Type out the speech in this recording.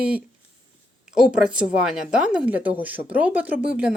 Опрацювання даних для того, щоб робот робив для